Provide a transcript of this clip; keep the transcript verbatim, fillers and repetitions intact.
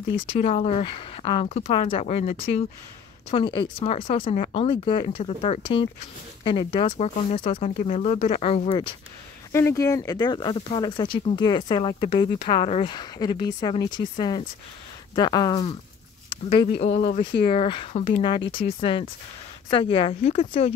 These two dollar um, coupons that were in the two twenty-eight Smart Source, and they're only good until the thirteenth, and it does work on this, so it's gonna give me a little bit of overage. And again, there's other products that you can get, say like the baby powder, it'll be seventy-two cents. The um, baby oil over here will be ninety-two cents. So yeah, you can still